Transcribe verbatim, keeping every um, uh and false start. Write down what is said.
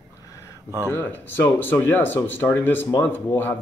Um, Good. So, so yeah, so starting this month, we'll have